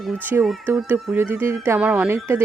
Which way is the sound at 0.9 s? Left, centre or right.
Right.